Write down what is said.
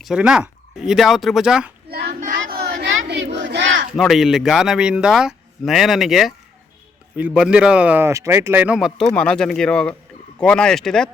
ಸರಿನಾ? ಇದ್ಯಾವ ತ್ರಿಭುಜ? ನೋಡಿ, ಇಲ್ಲಿ ಗಾನವಿಯಿಂದ ನಯನನಿಗೆ ಇಲ್ಲಿ ಬಂದಿರೋ ಸ್ಟ್ರೈಟ್ ಲೈನು ಮತ್ತು ಮನೋಜನಿಗಿರೋ ಕೋನ ಎಷ್ಟಿದೆ?